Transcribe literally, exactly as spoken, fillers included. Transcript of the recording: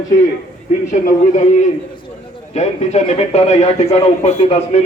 तीनशे नव्वदावी जयंतीच्या निमित्तानं या ठिकाणी उपस्थित असलेले.